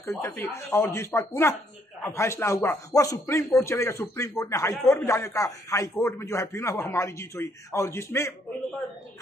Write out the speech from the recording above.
चलती और जिस पर पुनः फैसला हुआ वह सुप्रीम कोर्ट चलेगा। सुप्रीम कोर्ट ने हाई कोर्ट में जाने का, हाई कोर्ट में जो है पुनः हमारी जीत हुई और जिसमें।